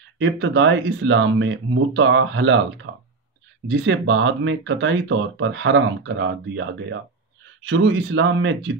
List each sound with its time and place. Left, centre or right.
0.2 s speech: right